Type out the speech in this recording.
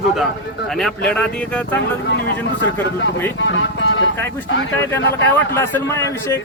होता आणि आपल्याकडे आधी एक चांगलं नियोजन दुसरं करत होतो मी. तर काय गोष्टी काय त्यांना काय वाटलं असेल माझ्याविषयी.